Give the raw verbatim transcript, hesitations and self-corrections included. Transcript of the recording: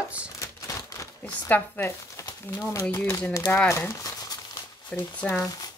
This stuff that you normally use in the garden, but it's uh,